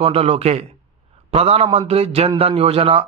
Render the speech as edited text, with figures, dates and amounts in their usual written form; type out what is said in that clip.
అకౌంట్లలోకే. Pradhan Mantri Jan Dhan Yojana.